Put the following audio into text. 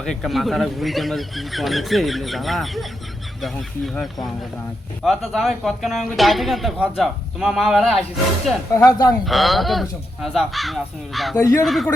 একটা মাথাটা ঘুরি কেমন কি কনেছে এমনি জ্বালা। দেখো কি হয় কম জামাই। ও তো জামাই কতক্ষণ আমাকে যাই থেকে তো ঘর যাও, তোমার মা বেলা আসিছে, বুঝছেন? হ্যাঁ, যাং, ঘরতে বসে। হ্যাঁ যাও, তুমি আসুন, যাও। তা ইয়ের করে।